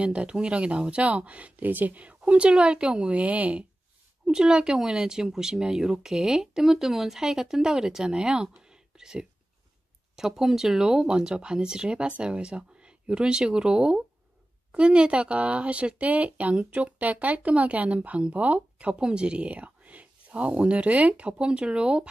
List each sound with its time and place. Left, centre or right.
0.0 s speech: right
4.3 s speech: centre